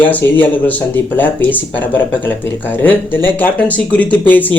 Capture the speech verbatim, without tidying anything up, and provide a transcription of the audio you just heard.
செய்தியாளர்கள் சந்திப்பில் பேசி பரபரப்பை கிளப்பியிருக்காரு. இதில் கேப்டன்சி குறித்து பேசிய.